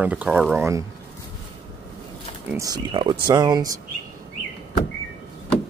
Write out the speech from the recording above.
Turn the car on and see how it sounds.